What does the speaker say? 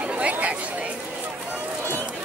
Quick, actually.